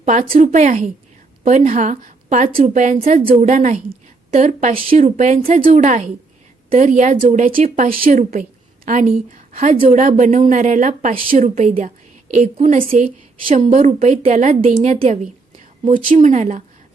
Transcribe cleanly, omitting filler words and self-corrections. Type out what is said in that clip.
5 रुपये आहे, पण हा 5 रुपयांचा जोडा नाही, तर 500 रुपयांचा जोडा आहे. तर या जोड्याचे 500 रुपये आणि हा जोडा बनवणाऱ्याला 500 रुपये द्या. एकूण असे 100 रुपये त्याला देण्यात यावे. मोची म्हणाला.